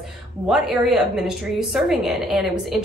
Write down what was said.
What area of ministry are you serving in? And it was